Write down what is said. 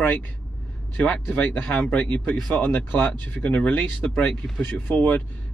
Brake. To activate the handbrake, you put your foot on the clutch. If you're going to release the brake, you push it forward.